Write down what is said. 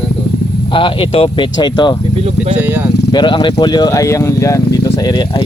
Ah, ito, petsa ito. Bibilog pa Petsa yan. Pero ang repolyo ay yung dyan, dito sa area. Ay,